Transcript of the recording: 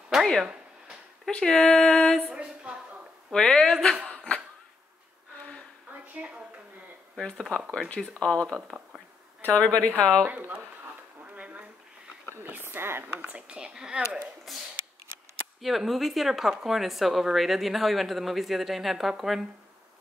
Where are you? There she is. Where's the popcorn? Where's the popcorn? I can't open it. Where's the popcorn? She's all about the popcorn. Tell everybody how. I love popcorn, and I'm gonna be sad once I can't have it. Yeah, but movie theater popcorn is so overrated. You know how we went to the movies the other day and had popcorn?